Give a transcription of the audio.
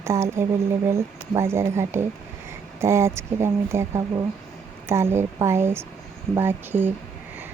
তাল অ্যাভেলেবেল বাজারঘাটে। তাই আজকের আমি দেখাবো তালের পায়েস বা ক্ষীর।